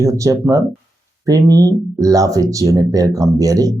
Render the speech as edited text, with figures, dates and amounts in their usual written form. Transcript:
হচ্ছে আপনার Premi la frizione per cambiare।